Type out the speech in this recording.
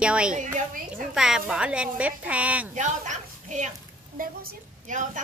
Rồi chúng ta bỏ lên bếp than. Vô tắm Hiền. Vô tắm.